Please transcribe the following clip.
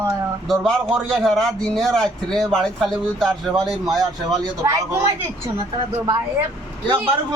দরবার করিয়া সারা দিনে রাত্রে বাড়িত খালি বুঝি তার শেফালির মায় আর শেফালিয়ে দরবার করে। ঘুমাইতে ইচ্ছ না তারা দরবার। একবার।